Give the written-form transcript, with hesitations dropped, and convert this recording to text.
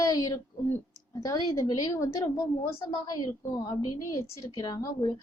இருக்கும். அதாவது இதன் விளைவு வந்து ரொம்ப மோசமாக இருக்கும் அப்படின்னு எச்சரிக்கிறாங்க.